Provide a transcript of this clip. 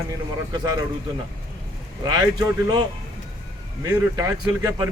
నేను మరొక్కసారి అడుగుతున్నా, రాయచోటిలో మీరు ట్యాక్సులకే.